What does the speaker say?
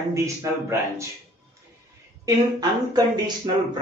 Conditional branch. In unconditional